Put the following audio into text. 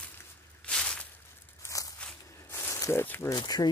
Search for a tree.